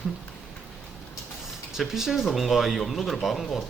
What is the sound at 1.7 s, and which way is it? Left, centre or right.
Speech, centre.